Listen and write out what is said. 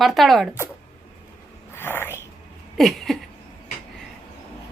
పడతాడు వాడు.